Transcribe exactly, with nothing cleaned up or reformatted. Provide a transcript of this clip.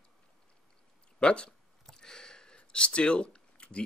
But still, the